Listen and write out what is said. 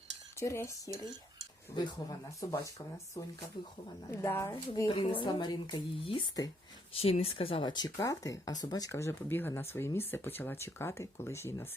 Чур я сірий. Вихована собачка в нас Сонька вихована. Да, Принесла Марінка їй їсти, ще й не сказала чекати, а собачка вже побігла на своє місце, почала чекати, коли ж їй насиплять.